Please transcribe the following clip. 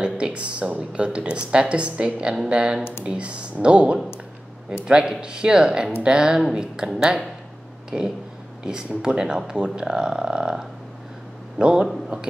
Analytics. So we go to the statistic and then this node, we drag it here and then we connect, okay, this input and output node. Okay.